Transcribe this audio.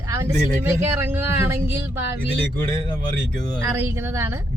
അവന്റെ സിനിമയൊക്കെ ഇറങ്ങുകയാണെങ്കിൽ ഭാവിയിൽ ഇതിലേക്കൂടെ നമ്മൾ അറിയിക്കുന്നതാണ്. അറിയിക്കുന്നതാണ്.